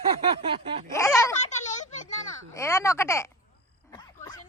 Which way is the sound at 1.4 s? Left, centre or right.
Left.